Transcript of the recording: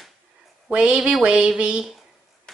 Wavy, wavy.